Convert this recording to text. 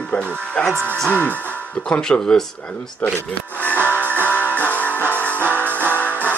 I mean, that's deep. The controversy. Let me start again.